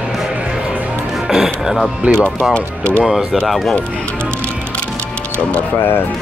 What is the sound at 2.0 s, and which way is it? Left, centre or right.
Speech, right.